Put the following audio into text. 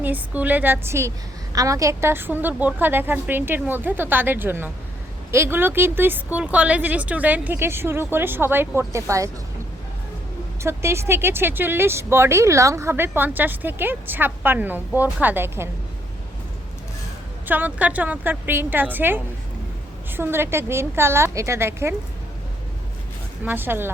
স্কুলে যাচ্ছি, আমাকে একটা সুন্দর বোরখা দেখান প্রিন্টের মধ্যে, তো তাদের জন্য এগুলো কিন্তু স্কুল কলেজের স্টুডেন্ট থেকে শুরু করে সবাই পড়তে পারে। 36 থেকে 46 বডি, লং হবে 50 থেকে 56। বোরখা দেখেন, চমৎকার চমৎকার প্রিন্ট আছে, সুন্দর একটা গ্রিন কালার, এটা দেখেন মাশাআল্লাহ।